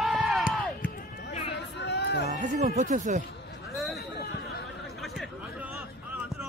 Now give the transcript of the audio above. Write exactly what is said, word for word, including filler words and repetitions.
자, 하지만 버텼어요.